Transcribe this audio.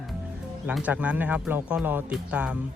หลังจากนั้นนะครับเราก็รอติดตาม